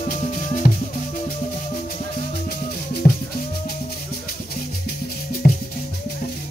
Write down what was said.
(no speech)